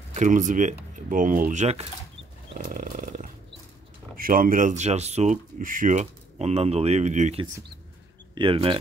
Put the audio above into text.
Kırmızı bir boğma olacak. Şu an biraz dışarısı soğuk, üşüyor. Ondan dolayı videoyu kesip yerine.